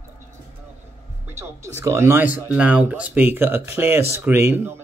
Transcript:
It's got a nice loud speaker, a clear screen.